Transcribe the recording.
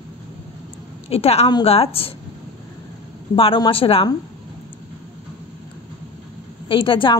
এটা আম গাছ, 12 মাসের আম। এইটা জাম।